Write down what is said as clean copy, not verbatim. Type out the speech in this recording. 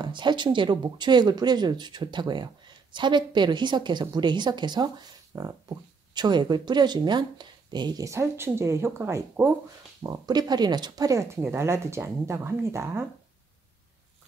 살충제로 목초액을 뿌려줘도 좋다고 해요. 400배로 희석해서 물에 희석해서 목초액을 뿌려주면 네, 이게 살충제 효과가 있고 뭐 뿌리파리나 초파리 같은 게 날라들지 않는다고 합니다.